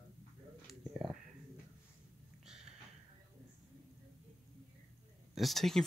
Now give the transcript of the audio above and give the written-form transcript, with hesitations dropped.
Yeah. It's taking